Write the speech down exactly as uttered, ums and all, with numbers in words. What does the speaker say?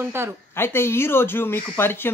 ఉంటారు. అయితే ఈ రోజు మీకు పరిచయం.